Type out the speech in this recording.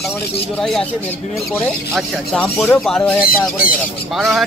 মোটামুটি দুই জোড়াই আছে, মেল ফিমেল করে। আচ্ছা। দাম পড়বে 12,000 টাকা করে জোড়া পড়বে। 12,000।